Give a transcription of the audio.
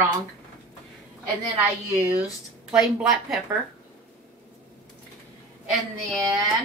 Wrong. And then I used plain black pepper. And then